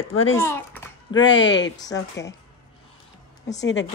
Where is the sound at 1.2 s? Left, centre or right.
Left.